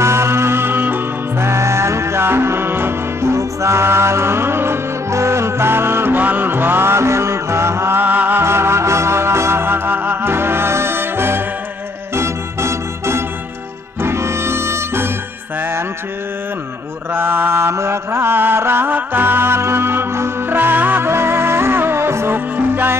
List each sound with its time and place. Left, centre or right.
0.0 s music: right
1.5 s music: right
8.0 s music: right
8.4 s music: right
17.1 s mantra: right